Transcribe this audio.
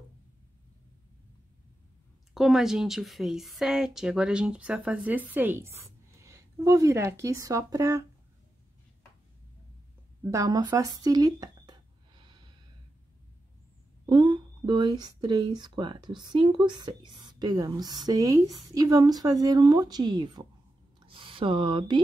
Como a gente fez 7, agora a gente precisa fazer 6. Vou virar aqui só pra dar uma facilitada. 1, 2, 3, 4, 5, 6. Pegamos 6 e vamos fazer um motivo. Sobe.